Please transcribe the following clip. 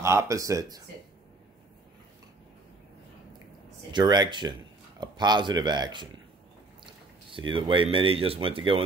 Opposite direction, a positive action. See the way Minnie just went to go.